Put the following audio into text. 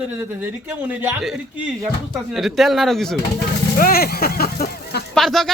এটি কেমন? এটি কি আমি বুঝতাছি না। এটা তেল না আরো কিছু পার্থক্য।